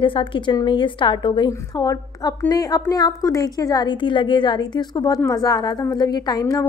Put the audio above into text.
साथ किचन में ये स्टार्ट हो गई और अपने अपने आप को देखे जा रही थी, लगे जा रही थी, उसको बहुत मज़ा आ रहा था। मतलब ये टाइम ना वो।